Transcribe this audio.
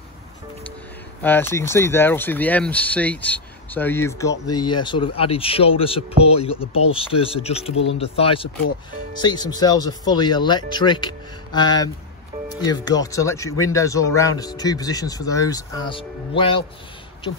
So you can see there, obviously the M seats. So you've got the sort of added shoulder support, you've got the bolsters, adjustable under thigh support. Seats themselves are fully electric. You've got electric windows all around, there's two positions for those as well. Jump